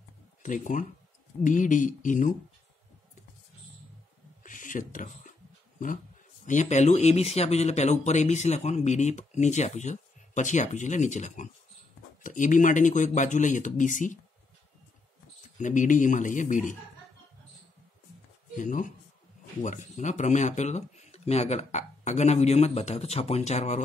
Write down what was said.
ત્રિકોણ બીડીઈનું ક્ષેત્રફળ, બરાબર? અહીંયા પહેલું એબીસી આપ્યું છે એટલે પહેલું ઉપર એબીસી લખવાનું, બીડી નીચે આપ્યું છે, પછી આપ્યું છે એટલે નીચે લખવાનું. તો એબી માટેની કોઈ એક બાજુ લઈએ તો બીસી અને બીડીઈમાં લઈએ બીડી, એનો વર્ગ, બરાબર? પ્રમેય આપેલો હતો, મેં આગળના વિડીયોમાં જ બતાવ્યો તો 6.4 વાળું.